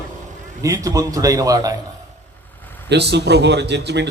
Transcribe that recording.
నీతిమంతుడైన వాడు ఆయన. యేసు ప్రభు వారి జడ్జిమెంట్.